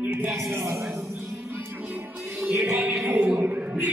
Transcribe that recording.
Rebound.